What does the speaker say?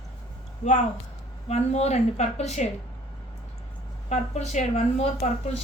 Wow, one more అండి, purple shade, purple shade, one more purple.